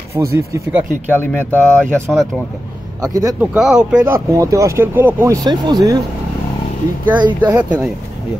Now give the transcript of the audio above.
Fusível que fica aqui, que alimenta a injeção eletrônica. Aqui dentro do carro eu perdi a conta. Eu acho que ele colocou uns 100 fusíveis e quer ir derretendo aí. Aí, ó.